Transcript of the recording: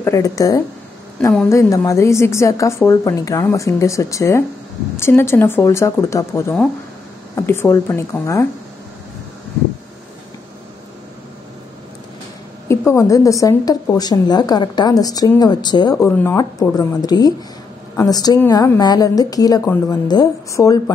Paper எடுத்து நம்ம வந்து இந்த மாதிரி ஜிக்ஸாக்காக ஃபோல்ட் பண்ணிக்கலாம். நம்ம ஃபிங்கர்ஸ் வச்சு சின்ன சின்ன ஃபோல்ட்ஸாக கொடுத்தா போதும். அப்படி ஃபோல்ட் பண்ணிக்கோங்க. இப்போ வந்து இந்த சென்டர் போர்ஷனில் கரெக்டாக அந்த ஸ்ட்ரிங்கை வச்சு ஒரு நாட் போடுற மாதிரி அந்த ஸ்ட்ரிங்கை மேலேருந்து கீழே கொண்டு வந்து ஃபோல்ட்.